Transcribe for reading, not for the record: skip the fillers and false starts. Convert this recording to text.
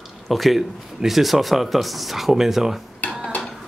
OK，你是说到后面是吗？